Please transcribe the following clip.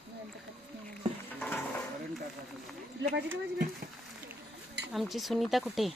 आमची सुनीता कुठे?